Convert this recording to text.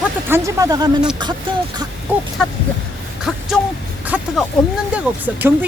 아파트 단지마다 가면은 카트 각종 카트가 없는 데가 없어. 경비.